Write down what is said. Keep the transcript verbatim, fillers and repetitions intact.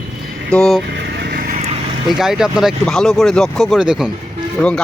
তো এই গাড়িটা আপনারা একটু ভালো করে লক্ষ্য করে দেখুন এবং।